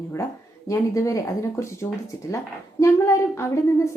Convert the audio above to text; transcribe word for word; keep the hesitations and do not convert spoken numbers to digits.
ഞാൻ ഇതുവരെ അതിനെക്കുറിച്ച് ചോദിച്ചിട്ടില്ല. ഞങ്ങളാരും അവിടെ നിന്ന്.